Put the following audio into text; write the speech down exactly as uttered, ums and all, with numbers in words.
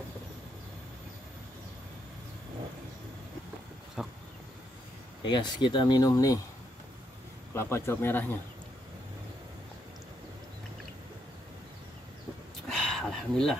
Oke guys, kita minum nih kelapa cuap merahnya. Alhamdulillah.